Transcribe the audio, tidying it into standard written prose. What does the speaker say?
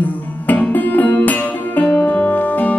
(no speech)